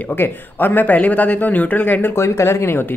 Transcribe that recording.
Okay, और मैं पहले बता देता हूँ न्यूट्रल कैंडल कोई भी कलर की नहीं होती।